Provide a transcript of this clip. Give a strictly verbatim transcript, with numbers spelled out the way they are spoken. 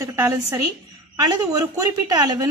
எடுத்துக்கிட்டாலும் சரி, அல்லது ஒரு குறிப்பிட்ட அளவுன்னு.